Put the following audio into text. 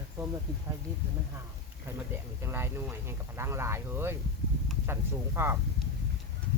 ต้มแล้วกินไข่ดิบแล้วมันห่าว ไข่มดแดงนี่จังหลายหน่วย แห่งกับพลังหลายเฮ้ย สั่นสูงพร้อม